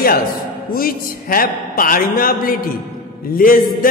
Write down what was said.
Which have permeability less